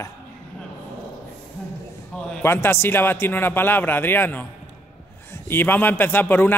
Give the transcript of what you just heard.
¿Cuántas sílabas tiene una palabra, Adriano? Y vamos a empezar por una.